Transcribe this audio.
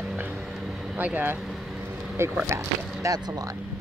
Like a 8-quart basket. That's a lot.